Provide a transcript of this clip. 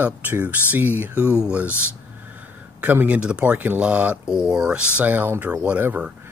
Up to see who was coming into the parking lot or a sound or whatever.